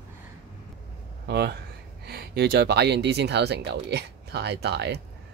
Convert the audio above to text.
好啊，要再擺遠啲先睇到成嚿嘢，太大。